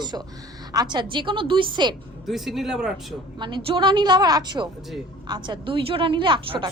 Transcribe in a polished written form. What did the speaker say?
আচ্ছা, যে কোনো দুই সেট, দুই সেট নিলে আবার 800। মানে জোড়া নিলে আবার 800। জি। আচ্ছা, দুই জোড়া নিলে 800 টাকা।